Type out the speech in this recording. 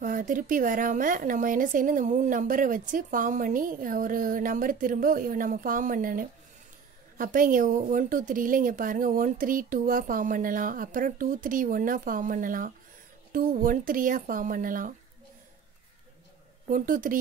திருப்பி வராமல் நம்ம என்ன செய்யணும், இந்த மூணு நம்பரை வச்சு ஃபார்ம் பண்ணி ஒரு நம்பர் திரும்ப நம்ம ஃபார்ம் பண்ணணும். அப்போ இங்கே 1 2 3யில் இங்கே பாருங்கள், 1 3 2வாக ஃபார்ம் பண்ணலாம். அப்புறம் 2 3 1ஆக ஃபார்ம் பண்ணலாம். 2 1 3ஆக ஃபார்ம் பண்ணலாம். 1 2 3.